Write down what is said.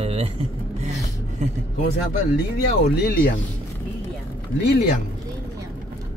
Bebé. ¿Cómo se llama? ¿Lidia o Lilian? Lilian. Lilian. Lilian.